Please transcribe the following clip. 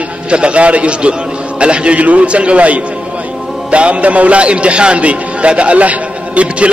ته به غاړه ایږدو. الله جل جلاله څنګه وایي؟ دا هم د مولا امتحان دی، دا د الله ابتلا.